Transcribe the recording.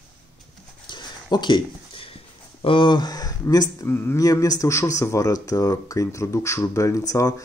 Ok. Mie mi-este ușor să vă arăt că introduc șurubelnița.